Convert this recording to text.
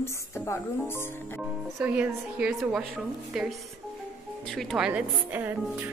The bathrooms. So here's the washroom. There's 3 toilets and